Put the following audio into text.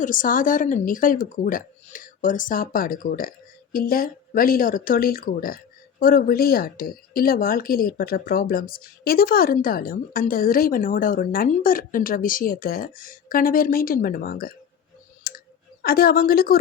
ஒரு சாதாரண நிகழ்வு கூட, ஒரு சாப்பாடு கூட, இல்லை வெளியில் ஒரு தொழில் கூட, ஒரு விளையாட்டு, இல்லை வாழ்க்கையில் ஏற்படுற ப்ராப்ளம்ஸ் எதுவாக இருந்தாலும் அந்த இறைவனோட ஒரு நண்பர் என்ற விஷயத்தை கனவேர் மெயின்டைன் பண்ணுவாங்க. அது அவங்களுக்கு ஒரு